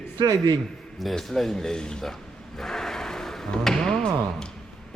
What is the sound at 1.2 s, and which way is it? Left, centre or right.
Speech, centre.